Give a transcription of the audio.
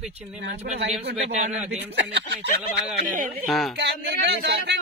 మంచి మంచి గేమ్స్ పెట్టారు. ఆ గేమ్స్ అన్నిటిని చాలా బాగా ఆడారు.